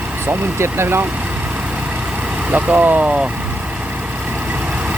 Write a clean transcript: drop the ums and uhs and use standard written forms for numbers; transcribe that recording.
27,000นะพี่น้อง แล้วก็